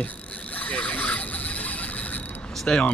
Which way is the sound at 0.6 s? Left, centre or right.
Left.